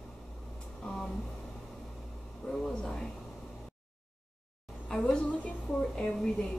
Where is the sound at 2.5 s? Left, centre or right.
Centre.